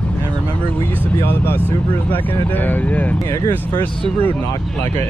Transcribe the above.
And remember, we used to be all about Subarus back in the day. Hell yeah. Edgar's first Subaru knocked like an